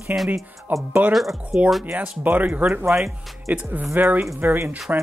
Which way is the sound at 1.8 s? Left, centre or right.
Right.